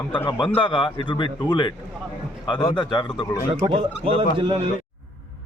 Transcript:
ನಮ್ಮ ತನಕ ಬಂದಾಗ it will be too late. ಅದರಿಂದ ಜಾಗೃತಗೊಳ್ಳಬೇಕು. ಕೋಲಾರ ಜಿಲ್ಲೆಯಲ್ಲಿ.